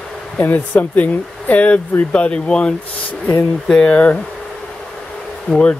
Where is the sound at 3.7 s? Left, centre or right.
Left.